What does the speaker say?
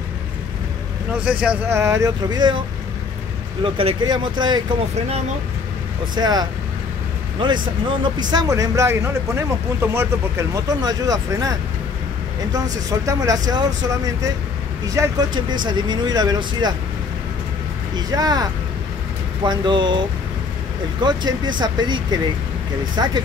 No sé si haré otro video. Lo que les quería mostrar es cómo frenamos. O sea, no pisamos el embrague, no le ponemos punto muerto porque el motor no ayuda a frenar. Entonces soltamos el acelerador solamente y ya el coche empieza a disminuir la velocidad. Y ya cuando el coche empieza a pedir que le saque